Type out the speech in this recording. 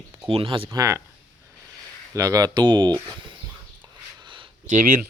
คูณ55แล้วก็ตู้ เจวิน